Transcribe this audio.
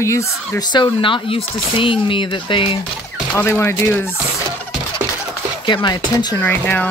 They're so not used to seeing me that all they want to do is get my attention right now.